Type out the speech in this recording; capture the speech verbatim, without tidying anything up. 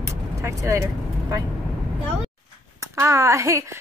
Talk to you later. Bye. Hi.